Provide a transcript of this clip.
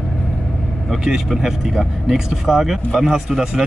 Okay, ich bin heftiger. Nächste Frage. Wann hast du das